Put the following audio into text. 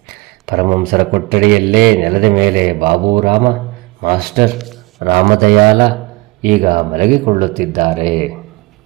ಪರಮಹಂಸರ ಕೊಠಡಿಯಲ್ಲೇ ನೆಲದ ಮೇಲೆ ಬಾಬುರಾಮ, ಮಾಸ್ಟರ್ ರಾಮದಯಾಲ ಈಗ ಮಲಗಿಕೊಳ್ಳುತ್ತಿದ್ದಾರೆ.